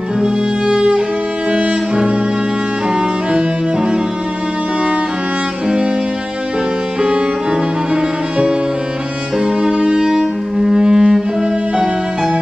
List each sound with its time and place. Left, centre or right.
0.2 s music: right
7.0 s music: right